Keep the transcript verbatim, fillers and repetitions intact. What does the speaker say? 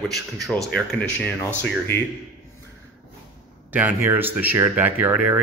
Which controls air conditioning and also your heat. Down here is the shared backyard area.